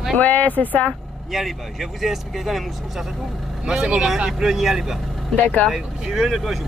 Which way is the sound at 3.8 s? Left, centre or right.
Centre.